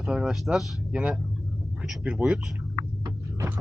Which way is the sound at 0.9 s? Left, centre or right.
Centre.